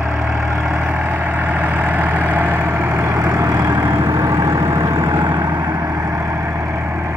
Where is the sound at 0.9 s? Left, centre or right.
Right.